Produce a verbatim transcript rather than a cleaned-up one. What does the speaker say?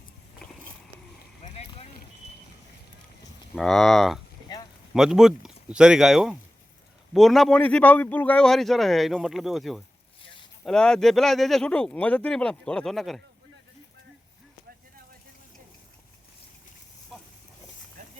હા, મજબૂત સરી ગાયો. બોરના પાણીથી ભાવ વિપુલ ગાયો હારી ચરે હે, એનો મતલબ એવો થયો. એટલે આ દે પેલા દેજે છૂટું, મજ હતી નહીં, પેલા થોડા થોડા ના કરે.